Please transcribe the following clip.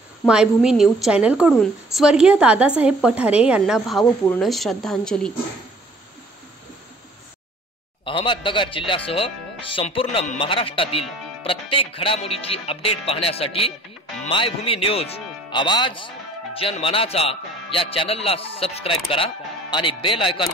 Maybhumi news चॅनलकडून स्वर्गीय दादासाहेब पठारे यांना भावपूर्ण श्रद्धांजली. अहमदनगर जिल्ह्यासह संपूर्ण महाराष्ट्रातील प्रत्येक घडामोडीची अपडेट पाहण्यासाठी मायभूमी न्यूज आवाज जनमनाचा या चॅनलला सबस्क्राईब करा आणि बेल आयकॉन.